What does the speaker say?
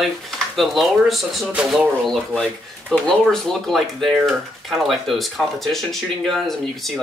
The lowers, so this is what the lower will look like. The lowers look like they're kind of like those competition shooting guns. I mean, you can see